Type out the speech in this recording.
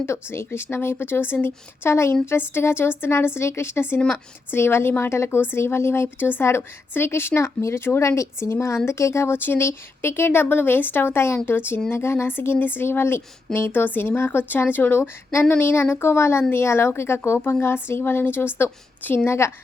శ్రీకృష్ణ వైపు చూసింది. చాలా ఇంట్రెస్ట్గా చూస్తున్నాడు శ్రీకృష్ణ సినిమా. శ్రీవల్లి మాటలకు శ్రీవల్లి వైపు చూశాడు. శ్రీకృష్ణ, మీరు చూడండి, సినిమా అందుకేగా వచ్చింది, టికెట్ డబ్బులు వేస్ట్ అవుతాయంటూ చిన్నగా నసిగింది శ్రీవల్లి. నీతో సినిమాకొచ్చాను చూడు, నన్ను నేను అనుకోవాలంది అలౌకిక కోపంగా శ్రీవల్లిని చూస్తూ చిన్నగా.